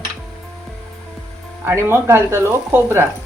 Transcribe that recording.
आणि मग घालतलो खोबरा.